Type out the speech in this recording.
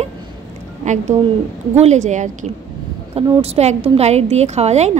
একদম গলে যায় আর কি, কারণ ওটসটা একদম ডাইরেক্ট দিয়ে খাওয়া যায় না।